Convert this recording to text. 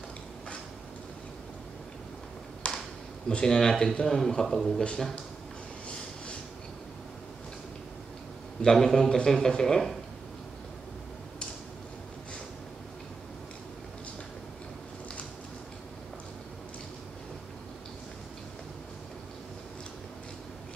Musin na natin ito, makapaghugas na. Ang dami kong hugasin kasi eh.